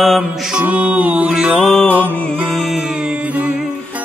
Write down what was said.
شوری امیدی.